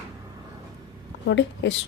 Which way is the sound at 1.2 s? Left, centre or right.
Left.